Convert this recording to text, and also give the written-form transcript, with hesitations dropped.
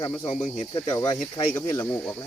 มาส่องเบิ่งเห็ด เขาเจ้าว่าเห็ดไข่กับเห็ดละโงกออกห